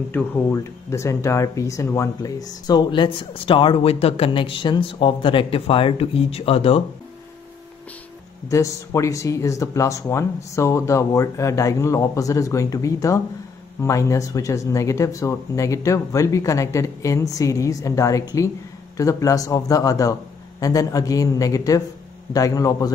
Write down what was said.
To hold this entire piece in one place. So let's start with the connections of the rectifier to each other. This, what you see, is the plus one, so the diagonal opposite is going to be the minus, which is negative. So negative will be connected in series and directly to the plus of the other, and then again negative diagonal opposite.